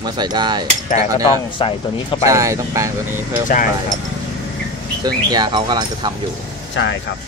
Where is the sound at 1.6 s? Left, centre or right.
Left.